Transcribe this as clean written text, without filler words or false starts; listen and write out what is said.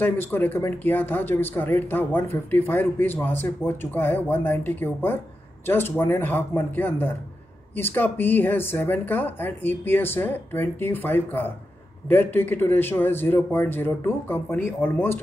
Time इसको recommend किया था जब इसका रेट था 155 रुपीज़, वहाँ से पहुँच चुका है 190 के ऊपर जस्ट 1.5 मंथ के अंदर। इसका पी है 7 का एंड EPS है 25 का। Date to equity ratio है 0.02। Company almost